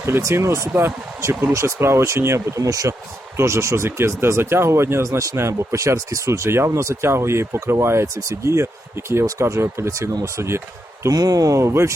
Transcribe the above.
Апеляційного суда, чи порушить справу, чи ні, бо тому що теж щось якесь де затягування значне, бо Печерський суд вже явно затягує і покриває ці всі дії, які я оскаржую в апеляційному суді. Тому вивчити.